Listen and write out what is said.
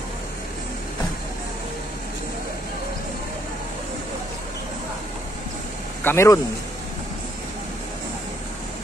Cameroon.